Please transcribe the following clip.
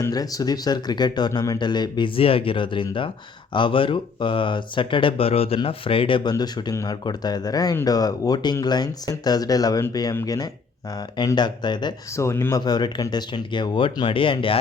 ಅಂದರೆ Sudeep sir cricket ಟೂರ್ನಮೆಂಟಲ್ಲಿ busy ಆಗಿರೋದ್ರಿಂದ ಅವರು ಸ್ಯಾಟರ್ಡೆ ಬರೋದನ್ನು ಫ್ರೈಡೇ ಬಂದು ಶೂಟಿಂಗ್ ಮಾಡಿಕೊಡ್ತಾ ಇದ್ದಾರೆ. And voting lines Thursday 11 PMಗೆ end ಆಗ್ತಾ ಇದೆ. ಸೊ ನಿಮ್ಮ ಫೇವ್ರೆಟ್ ಕಂಟೆಸ್ಟೆಂಟ್ಗೆ ವೋಟ್ ಮಾಡಿ. ಆ್ಯಂಡ್.